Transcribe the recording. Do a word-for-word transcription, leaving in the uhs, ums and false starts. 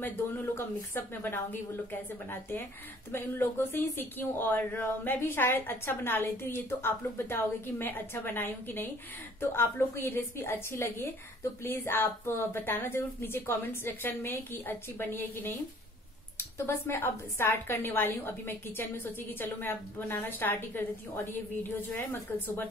मैं दोनों लोग का मिक्सअप में बनाऊंगी, वो लोग कैसे बनाते हैं। तो मैं इन लोगों से ही सीखी हूँ और मैं भी शायद अच्छा बना लेती हूँ। ये तो आप लोग बताओगे कि मैं अच्छा बनाई हूँ कि नहीं। तो आप लोग को ये रेसिपी अच्छी लगी तो प्लीज आप बताना जरूर नीचे कमेंट सेक्शन में कि अच्छी बनी है कि नहीं। तो बस मैं अब स्टार्ट करने वाली हूँ। अभी मैं किचन में सोची कि चलो मैं अब बनाना स्टार्ट ही कर देती हूँ और ये वीडियो जो है मैं कल सुबह।